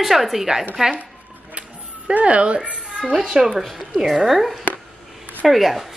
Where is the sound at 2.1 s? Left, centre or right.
Right.